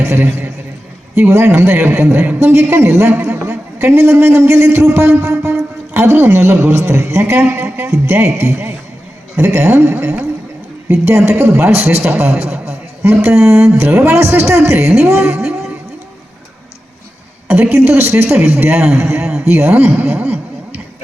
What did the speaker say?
ಹೇಳ್ತಾರೆ. ಈಗ ಉದಾಹರಣೆ ನಮ್ದೇ ಹೇಳ್ಬೇಕಂದ್ರೆ, ನಮಗೆ ಕಣ್ಣಿಲ್ಲ. ಕಣ್ಣಿಲ್ಲ ಅಂದ್ಮೇಲೆ ನಮಗೆ ಎಲ್ಲಿ ರೂಪ? ಆದರೂ ನಮ್ಮನ್ನೆಲ್ಲರೂ ಗೌರವಿಸ್ತಾರೆ. ಯಾಕ? ವಿದ್ಯೆ ಐತಿ. ಅದಕ್ಕೆ ವಿದ್ಯೆ ಅಂತಕ್ಕದ್ದು ಭಾಳ ಶ್ರೇಷ್ಠಪ್ಪ. ಮತ್ತು ದ್ರವ್ಯ ಭಾಳ ಶ್ರೇಷ್ಠ ಅಂತೀರಿ ನೀವು, ಅದಕ್ಕಿಂತಲೂ ಶ್ರೇಷ್ಠ ವಿದ್ಯಾ. ಈಗ.